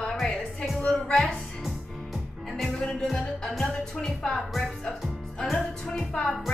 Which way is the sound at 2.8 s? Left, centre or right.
Centre.